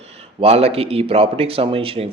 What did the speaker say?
వాళ్ళకి ఈ ప్రాపర్టీకి సంబంధించిన.